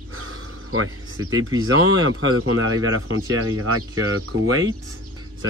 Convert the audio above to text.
Ouais, c'était épuisant. Et après, donc, on est arrivé à la frontière Irak-Koweït. Ça